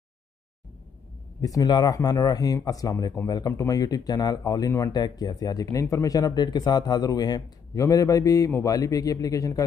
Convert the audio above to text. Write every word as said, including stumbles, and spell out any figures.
बिस्मिल्लाहिर्रहमानिर्रहीम, अस्सलाम वालेकुम। Welcome to my YouTube channel All in One Tech। कैसे आज एक नई इन्फॉर्मेशन अपडेट के साथ हाजिर हुए हैं। जो मेरे भाई भी मोबाइल पे की एप्लीकेशन का।